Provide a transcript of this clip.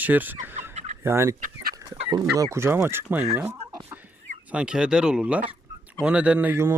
Yani oğlum ya kucağıma çıkmayın ya. Sanki heder olurlar. O nedenle yumurta.